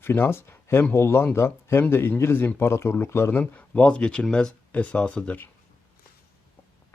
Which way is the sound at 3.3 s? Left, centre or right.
Centre.